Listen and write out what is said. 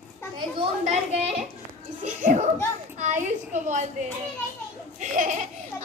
Guys ओम डर गए हैं, इसीलिए वो आयुष को बॉल दे रहे हैं।